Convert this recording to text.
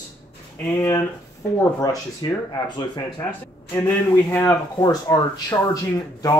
And 4 brushes here. Absolutely fantastic. And then we have, of course, our charging